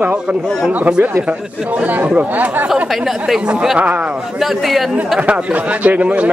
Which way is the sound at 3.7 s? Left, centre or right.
Right.